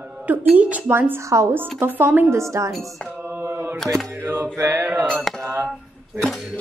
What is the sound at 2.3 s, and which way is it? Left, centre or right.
Speech, right.